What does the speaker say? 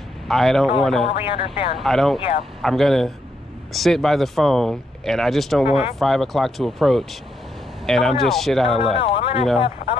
I don't want to. Totally understand. I don't. Yeah. I'm going to sit by the phone, and I just don't want 5 o'clock to approach, and I'm just shit out of luck. You know?